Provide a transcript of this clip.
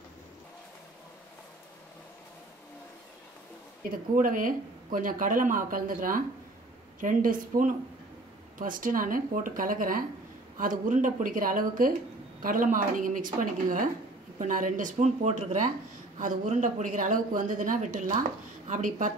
இது கூடவே கொஞ்சம் கடலை மாவு கலந்துக்கிறேன். 2 ஸ்பூன் ஃபஸ்ட்டு நான் போட்டு கலக்கிறேன். அது உருண்டை பிடிக்கிற அளவுக்கு கடலை மாவை நீங்கள் மிக்ஸ் பண்ணிக்கோங்க. இப்போ நான் 2 ஸ்பூன் போட்டிருக்கிறேன். அது உருண்டை பிடிக்கிற அளவுக்கு வந்ததுன்னா விட்டுடலாம். அப்படி.